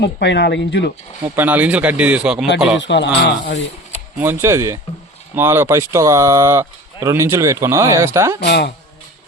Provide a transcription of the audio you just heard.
34 ఇంచులు. 34 ఇంచులు కడ్డీ తీసుకో ఒక ముక్కలు. తీసుకోవాలా? అది. కొంచెం అది మామూలుగా ఫస్ట్ ఒక 2 ఇంచులు పెట్టుకున్నావు ఎక్స్ట్రా.